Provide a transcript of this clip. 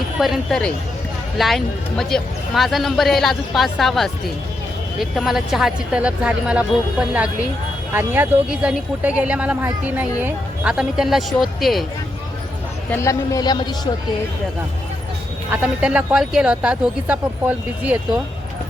इथपर्यंत रे लाईन, म्हणजे माझा नंबर यायला अजून 5-6 वाजतील. एक तर मला चहाची तलब झाली, मला भूक पण लागली आणि या दोघी जणी कुठे गेल्या मला माहिती नाही आहे. आता मी त्यांना शोधते, त्यांना मी मेल्यामध्ये शोधते. बघा, आता मी त्यांना कॉल केला होता, दोघीचा पण कॉल बिझी येतो.